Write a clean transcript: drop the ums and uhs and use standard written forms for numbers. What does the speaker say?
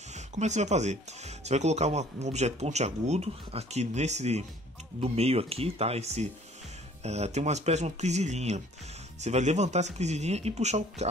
Como é que você vai fazer? Você vai colocar um objeto pontiagudo aqui nesse do meio aqui, tá? Tem uma espécie de uma presilhinha. Você vai levantar essa presilhinha e puxar